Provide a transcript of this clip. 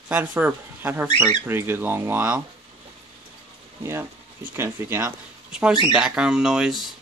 I've had her for a pretty good long while. Yeah, she's kind of freaking out. There's probably some background noise.